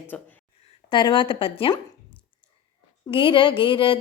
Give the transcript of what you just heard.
తర్వాత పద్యం. గిరగిర.